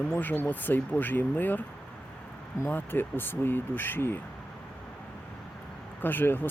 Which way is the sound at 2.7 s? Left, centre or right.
Left.